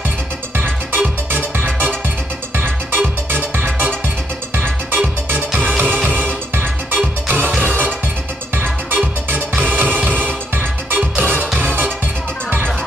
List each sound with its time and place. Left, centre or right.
0.6 s music: right